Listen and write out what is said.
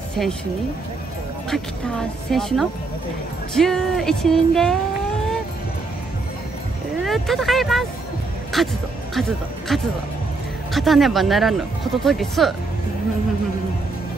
選手に柿田選手の11人で戦います。勝つぞ勝つぞ勝つぞ、勝たねばならぬホトトギス。